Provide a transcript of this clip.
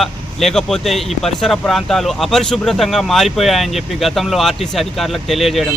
లేకపోతే ఈ పరిసర ప్రాంతాలు అపరిశుభ్రతంగా మారిపోయాయని చెప్పి గతంలో ఆర్టీసీ అధికారులకు తెలియజేయడం.